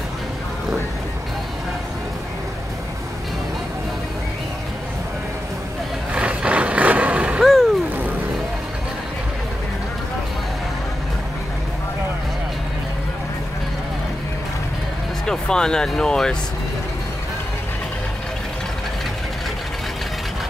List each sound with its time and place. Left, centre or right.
6.1 s vehicle: centre
7.4 s vehicle: centre
15.2 s speech: centre